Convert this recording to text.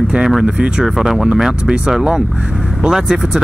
Camera in the future if I don't want the mount to be so long. Well, that's it for today.